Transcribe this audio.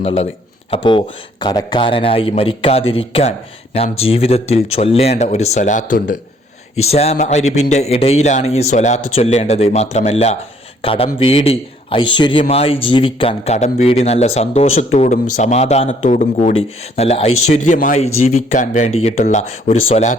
എന്നുള്ളത്. അപ്പോൾ കടക്കാരനായി മരിക്കാതിരിക്കാൻ നാം ജീവിതത്തിൽ ചൊല്ലേണ്ട ഒരു സ്വലാത്തുണ്ട്. ഇശാ മഗ്രിബിന്റെ ഇടയിലാണ് ഈ സ്വലാത്ത് ചൊല്ലേണ്ടത്. മാത്രമല്ല, കടം വീടി ഐശ്വര്യമായി ജീവിക്കാൻ, കടം വീടി നല്ല സന്തോഷത്തോടും സമാധാനത്തോടും കൂടി നല്ല ഐശ്വര്യമായി ജീവിക്കാൻ വേണ്ടിയിട്ടുള്ള ഒരു സ്വലാത്ത്.